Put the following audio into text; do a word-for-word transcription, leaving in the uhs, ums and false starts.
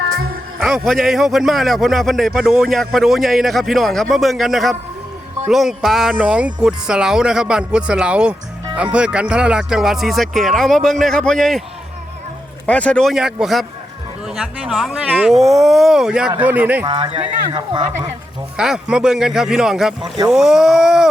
เอาพ่อใหญ่เฮาเพิ่นมาแล้วเพิ่นว่าเพิ่นได้ปลาโดยักษ์ปลาโดใหญ่นะครับ พี่น้องครับมาเบิ่งกันนะครับ ลงปลาหนองกุดสะเหลานะครับบ้านกุดสะเหลา อำเภอกันทรลักษ์จังหวัดศรีสะเกษเอามาเบิ่งเลยครับพ่อใหญ่ ปลาชะโดยักษ์บ่ครับ ดูยักษ์ในหนองเลยนะ โอ้ยักษ์ตัวนี้นี่ ปลาใหญ่ครับปลาบึก ครับมาเบิ่งกันครับพี่น้องครับ โอ้